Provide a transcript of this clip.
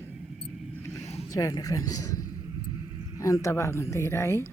చూడండి ఫ్రెండ్స్, ఎంత బాగుంది ఈ రాయి.